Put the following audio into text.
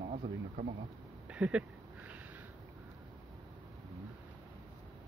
Nase wegen der Kamera.